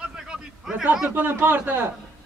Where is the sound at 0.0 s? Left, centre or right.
Centre.